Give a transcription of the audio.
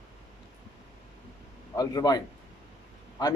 I'll rewind. I'm